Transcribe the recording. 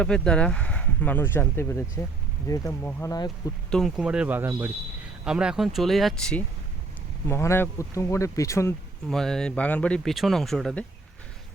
দ্বারা মানুষ জানতে পেরেছে যে এটা মহানায়ক উত্তম কুমারের বাগান বাড়ি। আমরা এখন চলে যাচ্ছি মহানায়ক উত্তম কুমারের পেছন, মানে বাগান বাড়ির পেছন অংশটাতে।